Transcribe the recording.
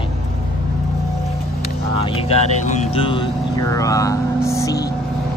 You gotta undo your seat.